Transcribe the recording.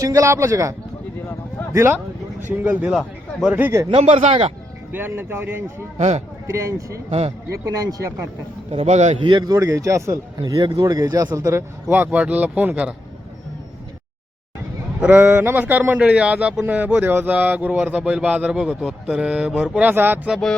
शिंगल आपलाच आहे का? दिला, शिंगल दिला. बरं ठीक आहे, नंबर सांगा. 9284 83 7971. तर बघा, ही एक जोड घ्यायची असेल आणि ही एक जोड घ्यायची असेल तर वाघ पाटलाला फोन करा. तर नमस्कार मंडळी, आज आपण बोधेगावचा गुरुवारचा बैल बाजार बघतो. तर भरपूर असा आजचा.